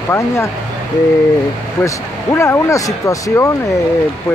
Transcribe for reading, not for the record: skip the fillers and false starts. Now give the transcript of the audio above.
España, pues una situación.